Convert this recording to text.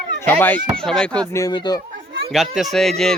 সবাই সবাই খুব নিয়মিত গাঁততেছে। এই যে।